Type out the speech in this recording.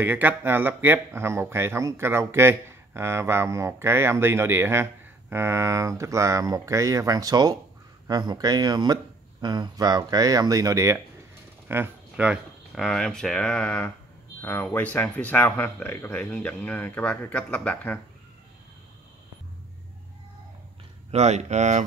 Cái cách lắp ghép một hệ thống karaoke vào một cái âm ly nội địa ha, tức là một cái vang số, một cái mic vào cái âm ly nội địa ha. Rồi em sẽ quay sang phía sau ha để có thể hướng dẫn các bác cái cách lắp đặt ha. Rồi.